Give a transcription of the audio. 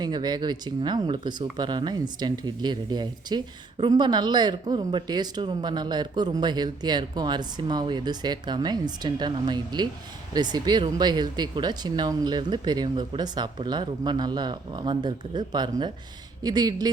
நீங்கள் வேக வச்சிங்கன்னா உங்களுக்கு சூப்பரான இன்ஸ்டன்ட் இட்லி ரெடி ஆயிடுச்சு. ரொம்ப நல்லா இருக்கும், ரொம்ப டேஸ்ட்டும் ரொம்ப நல்லா இருக்கும், ரொம்ப ஹெல்த்தியாக இருக்கும். அரிசி மாவு எதுவும் சேர்க்காம இன்ஸ்டண்ட்டாக நம்ம இட்லி ரெசிபி ரொம்ப ஹெல்த்தி கூட, சின்னவங்கலேருந்து பெரியவங்க கூட சாப்பிட்லாம். ரொம்ப நல்லா வந்திருக்குது பாருங்கள். இது இட்லி.